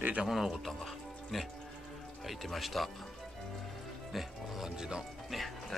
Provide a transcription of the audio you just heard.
れいちゃんこんなのこったんか。ね、入ってました。ね、こんな感じの。ね。